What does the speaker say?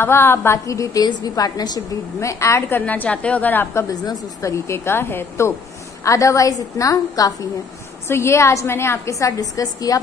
आप बाकी डिटेल्स भी पार्टनरशिप डीड में ऐड करना चाहते हो अगर आपका बिजनेस उस तरीके का है तो, अदरवाइज इतना काफी है। सो ये आज मैंने आपके साथ डिस्कस किया।